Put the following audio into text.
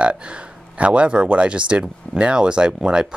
However, what I just did now is when I